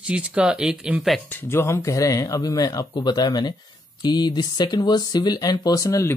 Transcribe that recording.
चीज का एक इम्पैक्ट जो हम कह रहे हैं, अभी मैं आपको बताया मैंने कि this second was civil and personal।